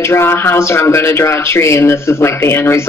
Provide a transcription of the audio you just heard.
Draw a house or I'm going to draw a tree, and this is like the end result.